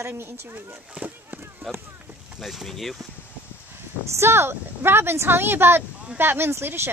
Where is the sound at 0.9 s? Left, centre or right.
Right.